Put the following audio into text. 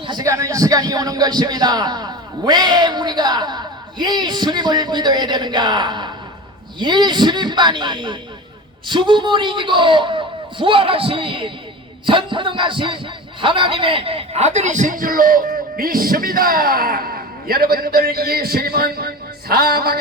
가는 시간이 오는 것입니다. 왜 우리가 예수님을 믿어야 되는가? 예수님만이 죽음을 이기고 부활하신 전능하신 하나님의 아들이신 줄로 믿습니다. 여러분들, 예수님은 사망